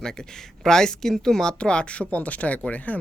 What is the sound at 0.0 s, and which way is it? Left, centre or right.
Speech, centre.